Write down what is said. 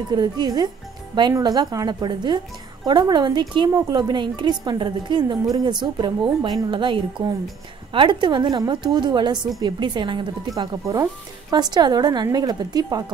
இருக்கிறதுக்கு இது பயனுள்ளதாக காணப்படுது. உடம்புல வந்து ஹீமோகுளோபினை இன்க்ரீஸ் பண்ணுறதுக்கு இந்த முருங்கை சூப் ரொம்பவும் பயனுள்ளதாக இருக்கும். அடுத்து வந்து நம்ம தூதுவளை சூப் எப்படி செய்யலாங்கிறத பற்றி பார்க்க போகிறோம். ஃபஸ்ட்டு அதோட நன்மைகளை பற்றி பார்க்க.